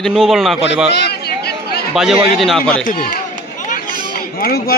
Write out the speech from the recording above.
যদি no ball না করে বা বাজে বল যদি না করে।